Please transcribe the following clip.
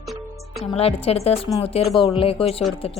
നമ്മൾ അടിച്ചെടുത്ത സ്മൂത്തി ഒരു ബൗളിലേക്ക് ഒഴിച്ച് കൊടുത്തിട്ടുണ്ട്.